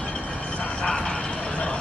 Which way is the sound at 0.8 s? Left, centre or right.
Left.